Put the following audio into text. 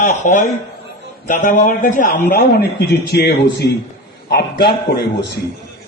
হয় দাদা বাবার কাছে আমরাও অনেক কিছু চেয়ে বসি, আবদার করে বসি।